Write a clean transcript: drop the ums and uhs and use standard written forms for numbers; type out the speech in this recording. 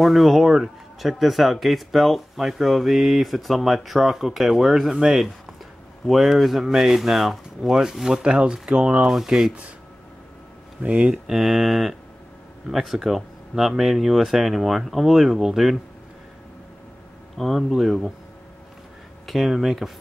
More new horde. Check this out. Gates belt, MicroV, fits on my truck. Okay, where is it made? Where is it made now? What the hell's going on with Gates? Made in Mexico. Not made in USA anymore. Unbelievable, dude. Unbelievable. Can't even make a